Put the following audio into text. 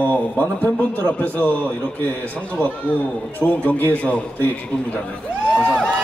많은 팬분들 앞에서 이렇게 상도 받고 좋은 경기에서 되게 기쁩니다. 네. 감사합니다.